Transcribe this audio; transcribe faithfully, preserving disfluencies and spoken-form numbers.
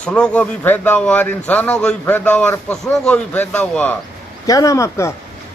फसलों को भी फायदा हुआ और इंसानों को भी फायदा हुआ और पशुओं को भी फायदा हुआ। क्या नाम आपका?